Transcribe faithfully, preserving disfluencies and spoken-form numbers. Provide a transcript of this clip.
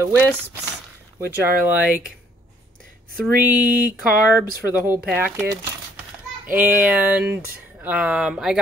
Wisps, which are like three carbs for the whole package. And um, I got